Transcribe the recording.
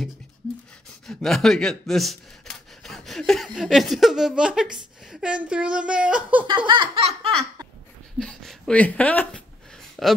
Now to get this into the box and through the mail. We have a